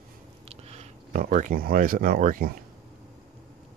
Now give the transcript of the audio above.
Not working. Why is it not working?